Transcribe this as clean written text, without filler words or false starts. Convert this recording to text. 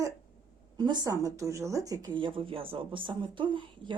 Не саме той жилет, який я вив'язувала, бо саме той я.